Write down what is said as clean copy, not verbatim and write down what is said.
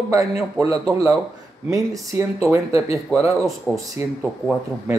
Baños por los dos lados, 1120 pies cuadrados o 104 metros.